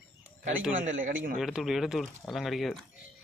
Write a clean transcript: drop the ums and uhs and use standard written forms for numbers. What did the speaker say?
கடிக்குமா? இல்லை, கடிக்குமா? எடுத்து விடு, எடுத்து விடு, அதெல்லாம் கடிக்காது.